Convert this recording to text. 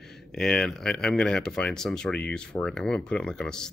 And I'm going to have to find some sort of use for it. I want to put it like on a